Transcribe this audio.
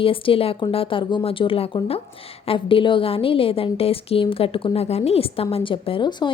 GST లేకుండా, తరుగు మజూరు లేకుండా FDలో కానీ లేదంటే స్కీమ్ కట్టుకున్నా కానీ ఇస్తామని చెప్పారు. సో.